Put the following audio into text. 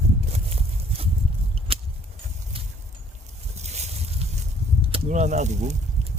누나 놔두고.